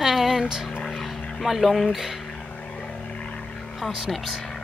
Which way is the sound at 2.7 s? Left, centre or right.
Left.